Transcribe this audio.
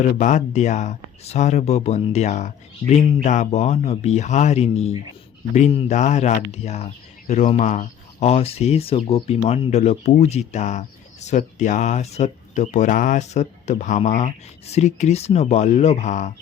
সর্বাদ্যা সর্ববন্দ্যা বৃন্দাবন বিহারিণী বৃন্দারাধ্যা রোমা অশেষ গোপীমণ্ডল পূজিতা সত্যা সত্য পরা সত্যভামা শ্রীকৃষ্ণ বল্লভা।